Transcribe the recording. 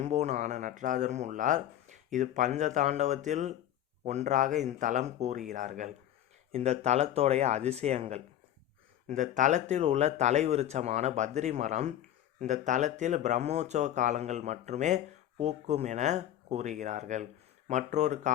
ஐம்பொனான நடராஜரும் உள்ளார். இது பஞ்ச தாண்டவத்தில் ஒன்றாக இந்த தலம் கூறுகிறார்கள். இந்த தலத்தோடைய அதிசயங்கள்: இந்த தலத்தில் உள்ள தலைவிருட்சமான பத்ரி மரம் இந்த தலத்தில் பிரம்மோற்சவ காலங்கள் மட்டுமே பூக்கும் என கூறுகிறார்கள். மற்றொரு.